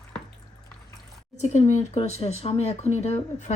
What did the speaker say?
Chicken marinate করা শেষ। আমি এখন এটা ফ্রাই।